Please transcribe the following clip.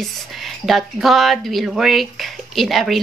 That God will work in every